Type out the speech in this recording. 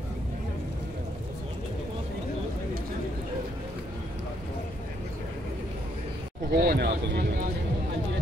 Pogovornjak.